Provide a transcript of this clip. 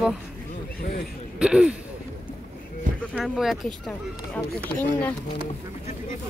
Albo jakieś tam, jakieś inne.